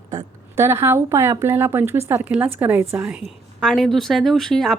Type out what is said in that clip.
तर हा उपाय आपल्याला 25 तारखेलाच करायचा आहे आणि दुसऱ्या दिवशी.